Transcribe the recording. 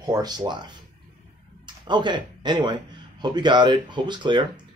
Haarslev. Okay, anyway, hope you got it. Hope it's clear.